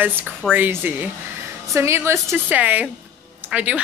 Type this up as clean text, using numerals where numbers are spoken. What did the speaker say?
Was crazy. So needless to say, I do